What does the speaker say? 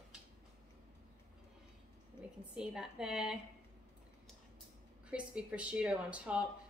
We can see that there. Crispy prosciutto on top.